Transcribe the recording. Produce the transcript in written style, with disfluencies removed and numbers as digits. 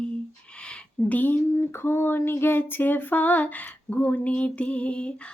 দিনক্ষণ গেছে ফাল্গুনেতে।